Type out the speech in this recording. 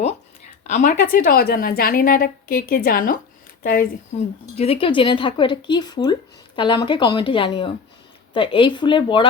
আমার কাছে এটা অজানা, জানি না এটা কে কে জানো, তাই যদি কেউ জেনে থাকো এটা কী ফুল তাহলে আমাকে কমেন্টে জানিও। তা এই ফুলের বড়া।